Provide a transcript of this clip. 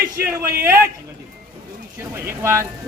2400 रुपये एक, 2400 रुपये एक बार.